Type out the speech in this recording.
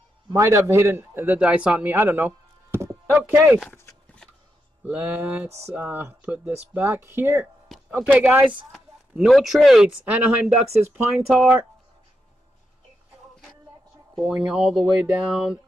Might have hidden the dice on me. I don't know. Okay. Let's put this back here. Okay, guys. No trades. Anaheim Ducks is Pinetar. Going all the way down.